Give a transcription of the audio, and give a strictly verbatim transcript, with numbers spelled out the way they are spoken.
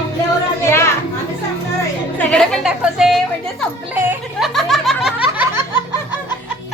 या. सगळे पण दाखवते म्हणजे संपले.